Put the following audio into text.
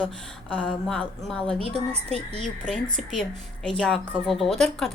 Мала відомостей і, в принципі, як володарка.